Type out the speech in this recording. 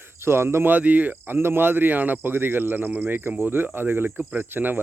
So அந்த மாதிரியான பகுதிகளில் நம்ம மேய்க்கும் போது அதுகளுக்கு பிரச்சனை.